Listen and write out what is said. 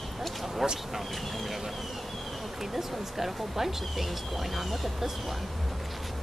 That's odd. Warped Foundation. Let me have that one. Okay, this one's got a whole bunch of things going on. Look at this one.